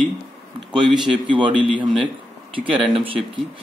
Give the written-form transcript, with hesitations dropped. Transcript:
कोई भी शेप की बॉडी ली हमने, ठीक है, रैंडम शेप की।